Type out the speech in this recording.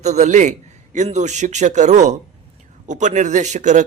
ದಲ್ಲಿ ಇಂದು ಶಿಕ್ಷಕರು ಉಪನಿರ್ದೇಶಕರ.